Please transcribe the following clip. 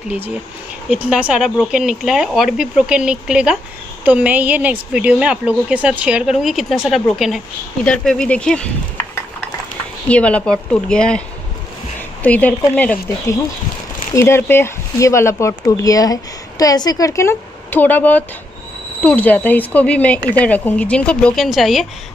लीजिए, इतना सारा ब्रोकन निकला है और भी ब्रोकन निकलेगा तो मैं ये नेक्स्ट वीडियो में आप लोगों के साथ शेयर करूँगी कितना सारा ब्रोकन है। इधर पे भी देखिए ये वाला पॉट टूट गया है, तो इधर को मैं रख देती हूँ। इधर पे ये वाला पॉट टूट गया है, तो ऐसे करके ना थोड़ा बहुत टूट जाता है, इसको भी मैं इधर रखूँगी। जिनको ब्रोकन चाहिए।